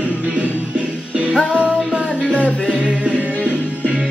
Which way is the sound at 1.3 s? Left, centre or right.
Right.